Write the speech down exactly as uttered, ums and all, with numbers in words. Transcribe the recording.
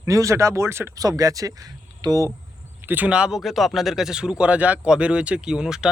New set up, old set up সব গেছে। তো কিছু না বকে তো আপনাদের কাছে শুরু করা যাক, কবে রয়েছে কি অনুষ্ঠান।